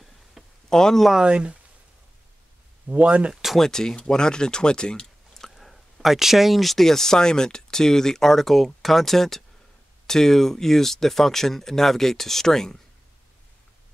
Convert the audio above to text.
On line 120, I changed the assignment to the article content to use the function navigate to string.